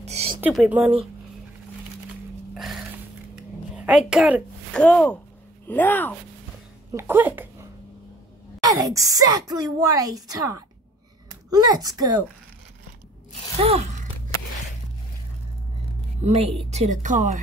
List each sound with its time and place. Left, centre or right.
0.0 s a sound: right
0.4 s a woman's voice: centre
2.5 s a sound: centre
3.7 s speech: centre
6.9 s speech: centre
8.6 s a woman's voice: centre
13.6 s speech: right
16.2 s speech: right